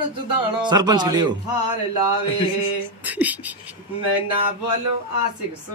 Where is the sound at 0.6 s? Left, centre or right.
Centre.